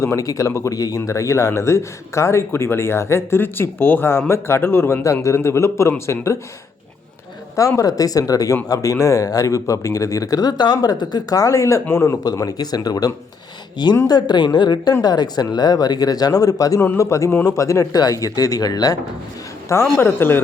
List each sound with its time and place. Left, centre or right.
0.0 s speech: left
7.8 s speech: left
12.2 s speech: left
14.1 s speech: left
19.6 s speech: left